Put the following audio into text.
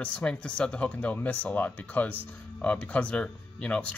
Swing to set the hook, and they'll miss a lot because they're, you know,